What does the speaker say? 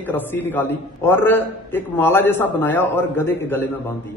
एक रस्सी निकाली और एक माला जैसा बनाया और गधे के गले में बांध दिया।